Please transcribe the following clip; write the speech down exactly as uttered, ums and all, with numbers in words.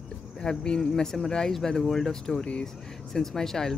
Have been mesmerized by the world of stories since my childhood.